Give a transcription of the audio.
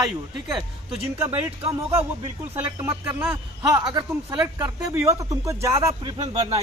हो, ठीक है। तो जिनका मेरिट कम होगा वो बिल्कुल सेलेक्ट मत करना। हाँ, अगर तुम सेलेक्ट करते भी हो तो तुमको ज्यादा प्रेफरेंस भरना है।